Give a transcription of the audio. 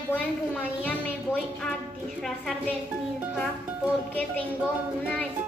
Voy en Rumanía, me voy a disfrazar de ninja porque tengo una.